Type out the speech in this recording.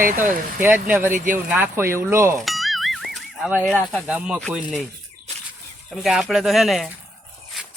એ તો છે જ ને વળી, જેવું નાખો એવું લો. આવા એડા આખા ગામમાં કોઈ નહીં, કેમ કે આપણે તો છે ને.